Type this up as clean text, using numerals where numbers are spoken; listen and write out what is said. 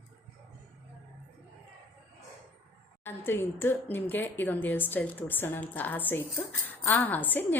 ಅಂತೂ ಇಂತೂ ನಿಮಗೆ ಇದೊಂದು ಹೇರ್ ಸ್ಟೈಲ್ ತೋರಿಸೋಣ ಅಂತ ಆಸೆ ಇತ್ತು. ಆ ಆಸೆ.